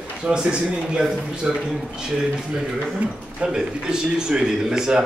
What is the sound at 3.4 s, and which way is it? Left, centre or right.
Speech, centre.